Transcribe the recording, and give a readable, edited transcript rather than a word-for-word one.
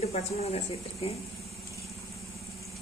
பச்சை மிளகாய் சேர்த்துருக்கேன்.